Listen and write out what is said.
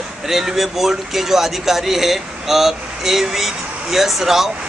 Railway board के जो अधिकारी है AVS Rao.